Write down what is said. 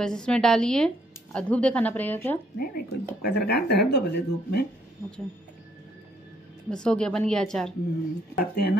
बस इसमें डालिए और धूप दिखाना पड़ेगा क्या? नहीं नहीं, कोई धूप का दरकार, धर दो भले धूप में। अच्छा, बस हो गया, बन गया अचार। आते हैं ना।